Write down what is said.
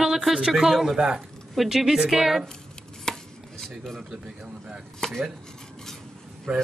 Roller coaster, Cole? Big hill in the back. Would you be scared? I see it going up the big hill in the back. See it? Right.